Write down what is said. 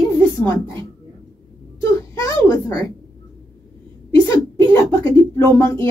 Vismonte. To hell with her. Bisag pila pa ka diplomang.